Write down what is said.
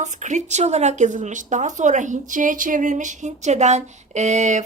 Sanskritçe olarak yazılmış, daha sonra Hintçe'ye çevrilmiş, Hintçe'den